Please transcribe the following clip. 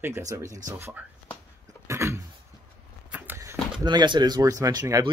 I think that's everything so far. And then I guess it is worth mentioning, I believe.